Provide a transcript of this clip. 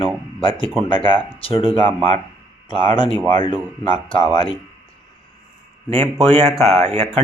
బతికుండగా చెడుగా మాట్లాడని వాళ్ళు నాకు కావాలి. నేను పోయాక ఎక్కడి